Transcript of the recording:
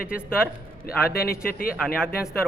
स्तर, अध्ययन निश्चिती आणि अध्ययन स्तर.